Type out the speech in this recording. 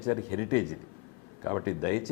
Heritage ఇది. కాబట్టి దయచేసి.